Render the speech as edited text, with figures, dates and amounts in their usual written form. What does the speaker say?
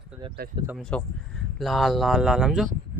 દેખાય છે તમે જો, લાલ લાલ લાલ, સમજો.